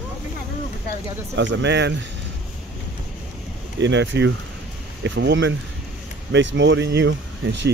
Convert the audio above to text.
As a man, you know, if a woman makes more than you and she